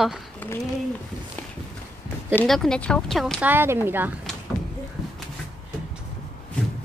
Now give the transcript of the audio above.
눈도 근데 차곡차곡 쌓아야 됩니다.